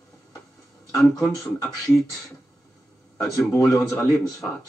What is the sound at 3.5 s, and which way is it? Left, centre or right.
Speech, left.